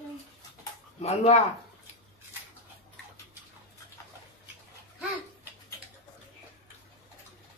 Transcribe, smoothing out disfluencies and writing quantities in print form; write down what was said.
ମାଲୁଆ।